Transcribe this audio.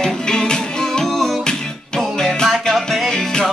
Ooh, booming like a bass drum.